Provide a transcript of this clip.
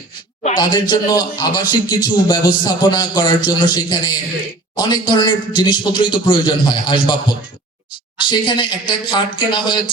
তাদের জন্য আবাসিক কিছু ব্যবস্থাপনা করার জন্য সেখানে অনেক ধরনের জিনিসপত্রই তো প্রয়োজন হয়, আসবাবপত্র। সেখানে একটা খাট কেনা হয়েছে।